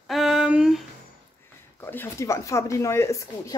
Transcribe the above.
Gott, ich hoffe, die Wandfarbe, die neue, ist gut. Ich